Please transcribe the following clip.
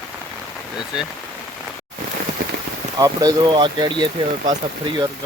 છે. આપણે જો આ કેડીએથી હવે પાછા ફરી વાર.